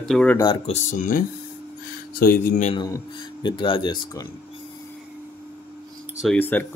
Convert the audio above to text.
Circle కూడా dark వస్తుంది. So ఇది మీరు డ్రా చేసుకోండి. సో ఈ సర్కిల్.